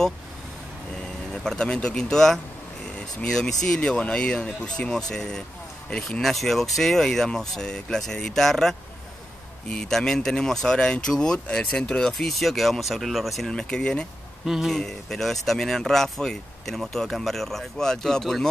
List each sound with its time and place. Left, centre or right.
1.3 s speech: centre
13.5 s speech: centre
14.4 s speech: centre
14.7 s speech: centre